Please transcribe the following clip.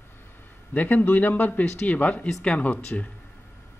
দেখেন 2 নাম্বার পেজটি এবার স্ক্যান হচ্ছে।